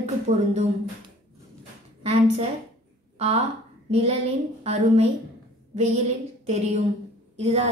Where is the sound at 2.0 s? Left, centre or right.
Right.